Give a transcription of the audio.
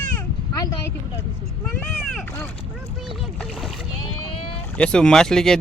હાલ તો અહીંથી ઉડાડું છું. યસુ માછલી કે.